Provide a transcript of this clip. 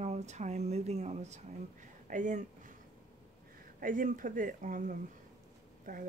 All the time, moving all the time. I didn't put it on them that.